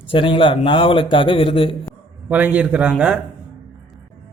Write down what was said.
சரிங்களா? நாவலுக்காக விருது வழங்கியிருக்கிறாங்க.